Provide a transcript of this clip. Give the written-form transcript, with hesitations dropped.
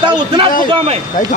उतना फूका मैं।